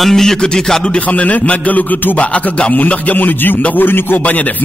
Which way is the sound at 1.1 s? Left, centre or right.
Left.